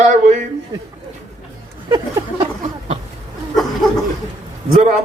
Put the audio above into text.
काय होईल? जर.